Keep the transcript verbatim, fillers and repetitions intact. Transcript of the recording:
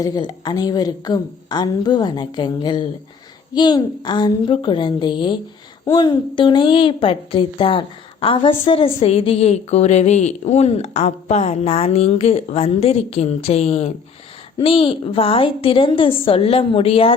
அனைவருக்கும் அன்பு வணக்கங்கள். என் அன்பு குழந்தையே, உன் துணையை பற்றித்தான் அவசர செய்தியை கூறவே உன் அப்பா நான் இங்கு வந்திருக்கின்றேன். நீ வாய் திறந்து சொல்ல முடியாத.